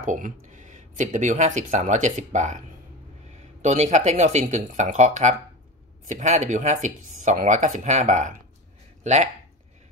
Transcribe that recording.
ผม 10W50 370 บาท ตัวนี้ครับเทคโนซินกึ่งสังเคราะห์ครับ 15W50 295 บาท และ